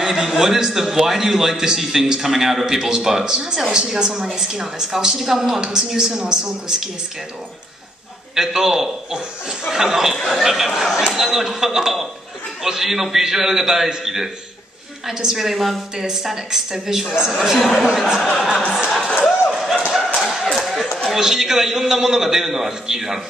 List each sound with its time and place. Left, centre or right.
0.0 s a man's voice: centre
8.4 s a man's voice: centre
18.9 s a sound: centre
19.1 s a sound: centre
20.5 s chatter: centre
21.2 s a man's voice: centre